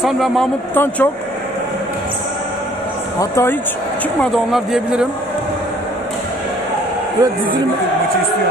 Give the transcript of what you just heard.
Hasan ve Mahmut'tan çok. Hatta hiç çıkmadı onlar diyebilirim. Evet, dizilim. Maçı istiyor.